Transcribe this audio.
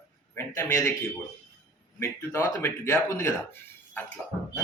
వెంటనే మీద ఎక్కకూడదు. మెట్టు తర్వాత మెట్టు గ్యాప్ ఉంది కదా, అట్లా.